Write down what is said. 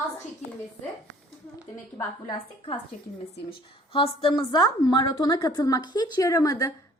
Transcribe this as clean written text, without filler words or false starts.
Kas çekilmesi. Demek ki bak bu lastik kas çekilmesiymiş. Hastamıza maratona katılmak hiç yaramadı.